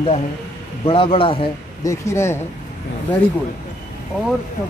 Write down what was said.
है, बड़ा बड़ा है, देख ही रहे हैं, वेरी गुड। और।